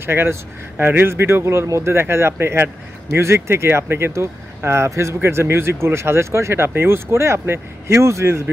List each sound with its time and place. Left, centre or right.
0.0 s speech: right